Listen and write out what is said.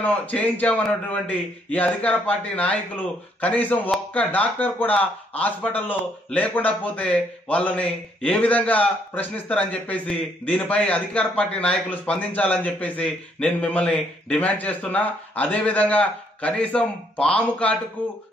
చేయించామన్నటువంటి ఈ అధికార పార్టీ నాయకులు కనీసం ఒక్క డాక్టర్ కూడా హాస్పిటల్లో లేకుండా పోతే వాళ్ళని ఏ విధంగా ప్రశ్నిస్తారని చెప్పేసి దీనిపై అధికార పార్టీ నాయకులు స్పందించాలని చెప్పేసి నేను మిమ్మల్ని డిమాండ్ చేస్తున్నా. అదేవిధంగా కనీసం పాము కాటుకు